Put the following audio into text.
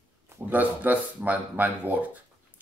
Und das ist mein Wort.